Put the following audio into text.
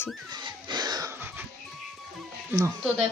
তো।